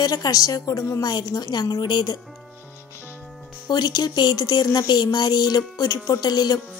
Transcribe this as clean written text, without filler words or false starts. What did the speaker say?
ഒരു കർഷക കുടുംബമായിരുന്നു ഞങ്ങളുടേത്. ഒരിക്കൽ പെയ്തു തീർന്ന പേമാരിയിലും ഉരുൾപൊട്ടലിലും.